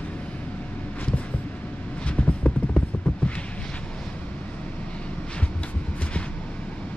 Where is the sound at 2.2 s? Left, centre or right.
Left.